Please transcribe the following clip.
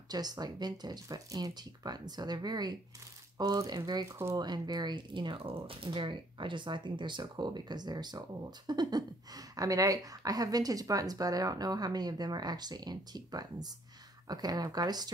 just like vintage, but antique buttons. So they're very old and very cool and very, you know, old and very, I think they're so cool because they're so old. I mean, I have vintage buttons, but I don't know how many of them are actually antique buttons. Okay, and I've got a